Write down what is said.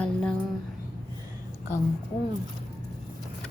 Ng kangkong.